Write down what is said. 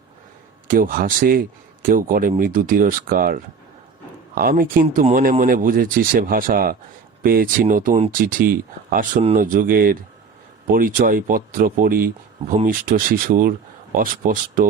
কেউ হাসে, কেউ করে মৃদু তিরস্কার। আমি কিন্তু মনে মনে বুঝেছি সে ভাষা। পেয়েছি নতুন চিঠি আসন্ন যুগের, পরিচয়পত্র পড়ি ভূমিষ্ঠ শিশুর অস্পষ্ট।